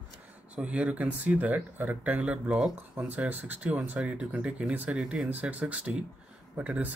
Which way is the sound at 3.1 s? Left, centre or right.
Right.